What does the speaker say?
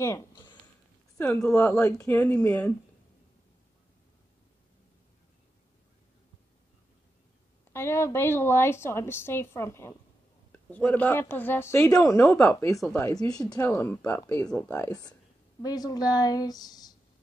Sounds a lot like Candyman. I know Basil Dies, so I'm safe from him. So what about... Can't possess They don't know about Basil Dies. You should tell them about Basil Dies. Basil Dies.